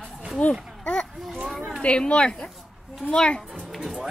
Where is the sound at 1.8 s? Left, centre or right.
Centre.